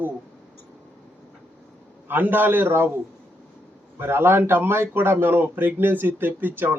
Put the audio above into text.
అండాలే రావు. మరి అలాంటి అమ్మాయికి కూడా మనం ప్రెగ్నెన్సీ తెప్పించాం.